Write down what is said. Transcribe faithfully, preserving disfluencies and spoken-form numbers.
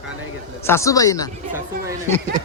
सासूबाई ना. सासूबाई.